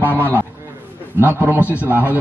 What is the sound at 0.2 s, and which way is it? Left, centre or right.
A man's voice, right.